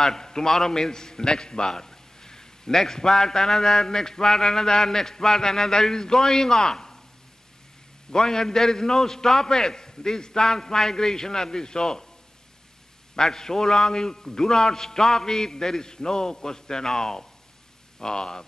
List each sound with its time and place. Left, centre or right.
0.0 s a man's voice: centre
8.1 s a man's voice: centre
13.1 s a man's voice: centre